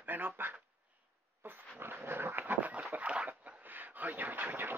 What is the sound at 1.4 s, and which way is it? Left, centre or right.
Dog, right.